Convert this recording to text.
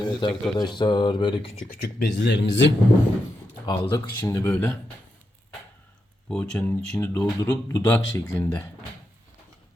Evet arkadaşlar, böyle küçük küçük bezlerimizi aldık. Şimdi böyle poğaçanın içini doldurup dudak şeklinde.